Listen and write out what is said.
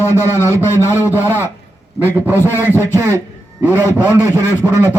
144 ద్వారా మీకు ప్రొసీడింగ్స్ ఇచ్చి ఈరోజు ఫౌండేషన్ వేసుకుంటున్న.